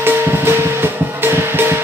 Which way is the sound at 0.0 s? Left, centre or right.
Right.